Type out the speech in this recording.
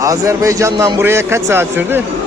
Azerbaycan'dan buraya kaç saat sürdü?